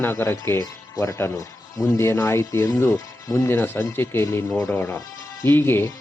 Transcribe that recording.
ನಗರಕ್ಕೆ ಹೊರಟನು. ಮುಂದೇನಾಯಿತು ಎಂದು ಮುಂದಿನ ಸಂಚಿಕೆಯಲ್ಲಿ ನೋಡೋಣ. ಹೀಗೆ.